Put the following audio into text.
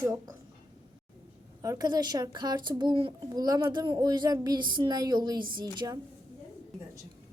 Yok. Arkadaşlar, kartı bulamadım. O yüzden birisinden yolu izleyeceğim.